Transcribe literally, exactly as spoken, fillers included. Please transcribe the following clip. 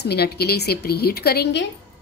Minute के लिए इसे प्रीहीट करेंगे।